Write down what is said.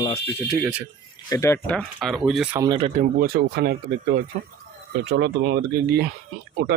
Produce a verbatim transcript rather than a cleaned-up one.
আসতেছে, ঠিক আছে। এটা একটা, আর ওই যে সামনে একটা টেম্পু আছে, ওখানে একটা দেখতে পাচ্ছ। তো চলো তোমাদেরকে গিয়ে ওটা।